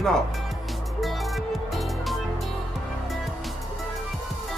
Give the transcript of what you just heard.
No.